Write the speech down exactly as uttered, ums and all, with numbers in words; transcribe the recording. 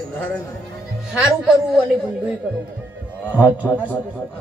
સારું કરવું અને ભૂંડું કરવું. સાચું.